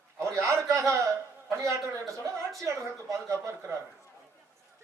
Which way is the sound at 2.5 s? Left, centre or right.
Right.